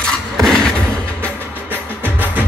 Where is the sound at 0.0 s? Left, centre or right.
Centre.